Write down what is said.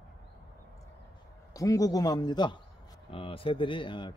군고구마입니다. 새들이.